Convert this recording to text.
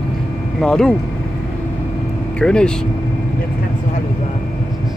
Na du, König. Jetzt kannst du Hallo sagen.